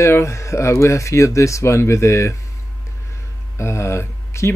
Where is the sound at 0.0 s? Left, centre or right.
Left.